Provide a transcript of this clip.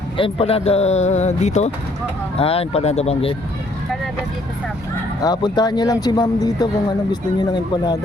Empanada dito? Oo. Ah, empanada Bangued. Canada dito sa Ah, puntahan niyo lang si ma'am dito kung anong gusto niyo ng empanada.